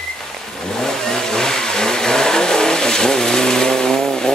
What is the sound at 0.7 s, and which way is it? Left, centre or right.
Vehicle, centre.